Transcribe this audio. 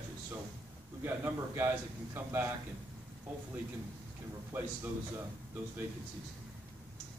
So we've got a number of guys that can come back and hopefully can replace those vacancies.